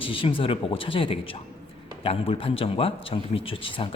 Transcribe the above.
지심서를 보고 찾아야 되겠죠. 양불 판정과 정비 및 조치사항.